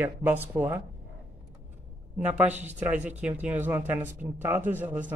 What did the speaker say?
Bascular. Na parte de trás aqui eu tenho as lanternas pintadas, elas não